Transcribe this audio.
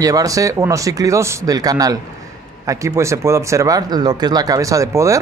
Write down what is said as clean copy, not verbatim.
Llevarse unos cíclidos del canal. Aquí pues se puede observar lo que es la cabeza de poder.